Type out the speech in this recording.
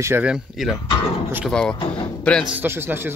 Ja wiem, ile kosztowało. Pręt 116